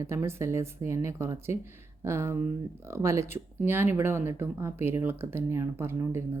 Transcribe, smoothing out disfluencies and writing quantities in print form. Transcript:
Tamil sellers എന്നെ കുറച്ച് വലച്ചു. ഞാനിവിടെ വന്നിട്ടും ആ പേരുകളൊക്കെ തന്നെയാണ് പറഞ്ഞുകൊണ്ടിരുന്നത്.